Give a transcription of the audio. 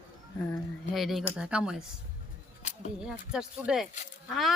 হ্যাঁ, এটাই কথা কাম হয়েছে। দিয়ে আচ্ছা চুডে।